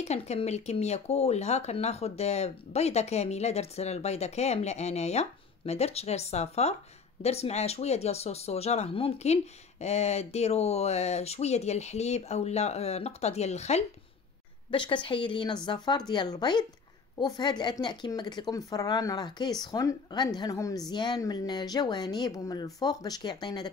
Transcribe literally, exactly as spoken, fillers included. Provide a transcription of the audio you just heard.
كنكمل الكمية كلها، كناخذ بيضة كاملة، درت البيضة كاملة انايا ما درتش غير الصفار، درت معها شوية ديال sauce soja، راه ممكن آه، ديروا آه، شوية ديال الحليب اولا آه، نقطة ديال الخل باش كتحيد لينا الزفار ديال البيض. وفي هذا الأثناء كما قلت لكم الفران راه كيسخن، غندهنهم مزيان من الجوانب ومن الفوق باش كيعطينا داك.